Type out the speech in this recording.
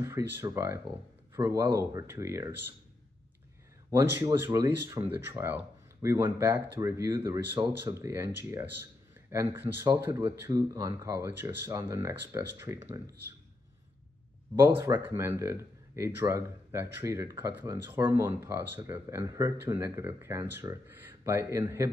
Free survival for well over 2 years. Once she was released from the trial, we went back to review the results of the NGS and consulted with two oncologists on the next best treatments. Both recommended a drug that treated Katalin's hormone-positive and HER2-negative cancer by inhibiting